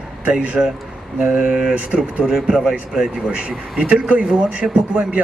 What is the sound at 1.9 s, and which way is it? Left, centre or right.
Speech, centre.